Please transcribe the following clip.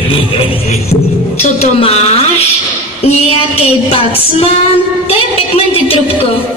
Co to máš? Nějaký pacman? To je Pac-Man, ty trubko.